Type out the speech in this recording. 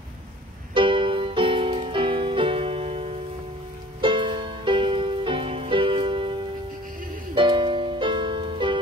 (no speech)